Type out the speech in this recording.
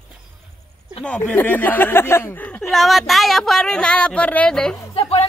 No, pero René, hágale bien. La batalla fue arruinada por René. Se ponen.